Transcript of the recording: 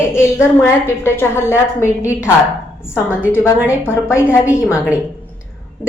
येलदर मळ्यात बिबट्याच्या हल्ल्यात मेंढी ठार, संबंधित विभागाने भरपाई द्यावी ही मागणी.